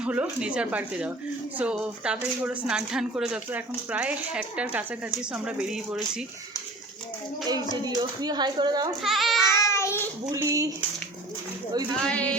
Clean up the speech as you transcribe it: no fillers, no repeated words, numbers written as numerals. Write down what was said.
হলো নেচার পার্কে যাওয়া। সো তাড়াতাড়ি করে স্নান টান করে যত এখন প্রায় 1টার কাছাকাছি, সো আমরা বেরিয়ে পড়েছি। এই যে রিও, রিও হাই করে দাও। বুলি ওই দিকে।